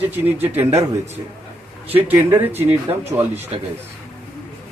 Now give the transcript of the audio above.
চিনির যে টেন্ডার হয়েছে, সেই টেন্ডারে চিনির দাম 44 টাকা এসেছে।